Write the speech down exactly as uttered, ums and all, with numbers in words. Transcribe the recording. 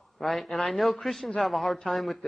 Right? And I know Christians have a hard time with